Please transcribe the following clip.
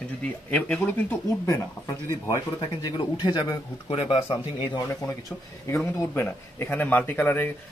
যদি এগুলো কিন্তু উঠবে না, আপনার যদি ভয় করে থাকেন যে এগুলো উঠে যাবে হুট করে বা সামথিং এই ধরনের কোনো কিছু, এগুলো কিন্তু উঠবে না। এখানে মাল্টি কালারের।